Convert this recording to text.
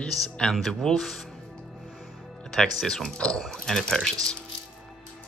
And the wolf attacks this one, and it perishes.